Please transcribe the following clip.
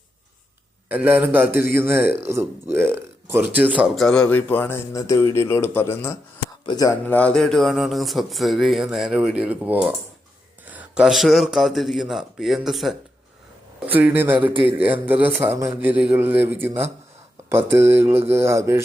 എല്ലാവരും കാത്തിരിക്കുന്ന കുറച്ച് സർക്കാർ അറിയിപ്പാണ് ഇന്നത്തെ വീഡിയോയിലൂടെ പറയുന്നത്. അപ്പോൾ ചാനൽ ആദ്യമായിട്ട് കാണുവാണെങ്കിൽ സബ്സ്ക്രൈബ് ചെയ്യുക. നേരെ വീഡിയോയിലേക്ക് പോവാം. കർഷകർ കാത്തിരിക്കുന്ന PM Kisan subsidy നിരക്കിൽ യന്ത്ര സാമഗ്രികൾ ലഭിക്കുന്ന പദ്ധതികൾക്ക് അപേക്ഷ.